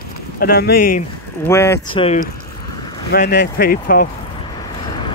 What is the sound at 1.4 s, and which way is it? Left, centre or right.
Speech, centre.